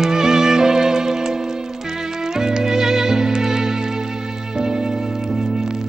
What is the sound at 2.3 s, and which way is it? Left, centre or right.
Music, centre.